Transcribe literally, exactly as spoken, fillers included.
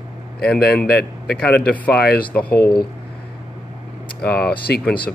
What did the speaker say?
And then that, that kind of defies the whole uh, sequence of